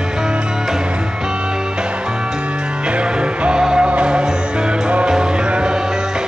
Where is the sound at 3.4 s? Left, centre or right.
Centre.